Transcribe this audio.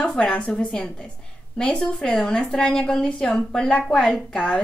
No fueran suficientes, May sufre de una extraña condición por la cual cada vez